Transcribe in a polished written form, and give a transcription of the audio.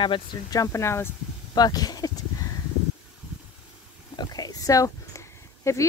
Rabbits are jumping out of this bucket. Okay, so if you